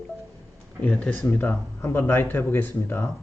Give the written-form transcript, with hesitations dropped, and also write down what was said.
예, 됐습니다. 한번 write 해보겠습니다.